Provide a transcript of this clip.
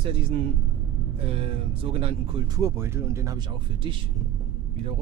Ja diesen sogenannten Kulturbeutel und den habe ich auch für dich wiederum.